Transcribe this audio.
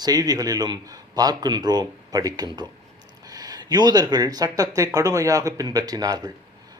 செய்திகளிலும் பார்க்கின்றோம், படிக்கின்றோம். யூதர்கள் சட்டத்தை கடுமையாக பின்பற்றினார்கள்.